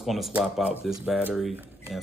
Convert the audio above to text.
I'm gonna swap out this battery and